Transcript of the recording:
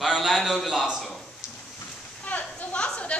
By Orlando di Lasso. Di Lasso.